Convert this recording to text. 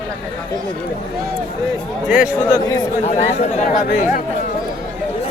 যে সুযোগ মিস করলো এই সুযোগ আর পাবে।